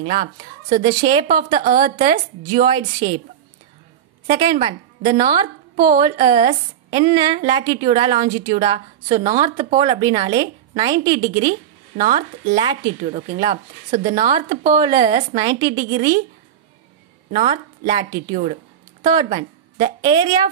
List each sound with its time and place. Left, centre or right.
0.0 s a woman's voice: right
2.5 s a woman's voice: centre
4.3 s a woman's voice: centre
5.9 s a woman's voice: centre
14.7 s a woman's voice: centre
17.3 s a woman's voice: right